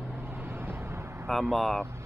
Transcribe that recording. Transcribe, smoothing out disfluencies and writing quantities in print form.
I'm